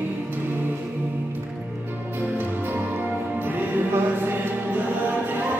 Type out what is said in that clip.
Rivers in the